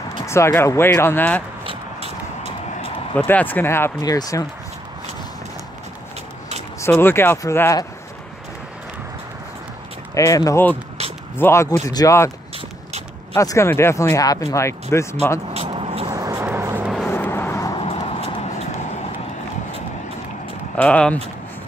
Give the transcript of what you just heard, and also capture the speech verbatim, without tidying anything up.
So I gotta wait on that. But that's gonna happen here soon. So look out for that. And the whole vlog with the jog, that's gonna definitely happen like this month. Um,